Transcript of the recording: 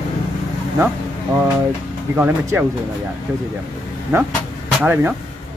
နော်။အော်ဒီကောင်လည်းမကြက်ဘူးဆိုရင်တော့ရတယ်ဖြုတ်ချင်တယ်မလို့နော်။နားလည်ပြီနော်။